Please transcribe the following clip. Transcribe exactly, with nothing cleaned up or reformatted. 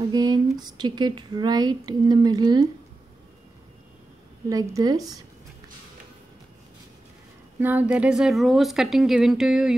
Again stick it right in the middle like this. Now there is a rose cutting given to you.